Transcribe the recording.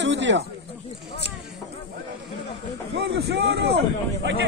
Sudija.